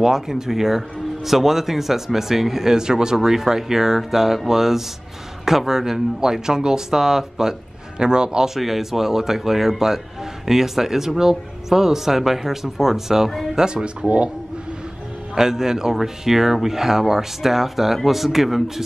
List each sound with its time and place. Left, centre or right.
0.0 s speech: centre
8.0 s speech: right
8.5 s speech: centre
13.6 s speech: right
14.0 s speech: right
15.3 s speech: centre